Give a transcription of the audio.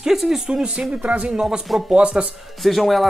Que esses estúdios sempre trazem novas propostas, sejam elas